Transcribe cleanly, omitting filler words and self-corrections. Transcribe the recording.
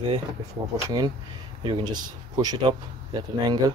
Before pushing in, you can just push it up at an angle.